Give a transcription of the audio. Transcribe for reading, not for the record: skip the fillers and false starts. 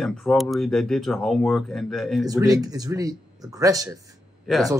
And probably they did their homework and it's really aggressive. Yeah. That's